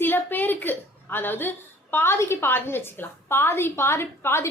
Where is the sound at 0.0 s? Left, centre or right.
Left.